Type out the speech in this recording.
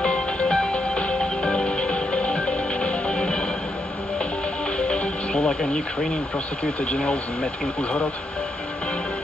Slovak and Ukrainian prosecutor generals met in Uzhhorod.